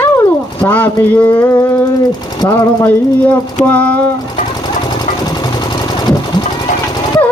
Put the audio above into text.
விழுவோம். சாமியே சரணம் ஐயப்பா.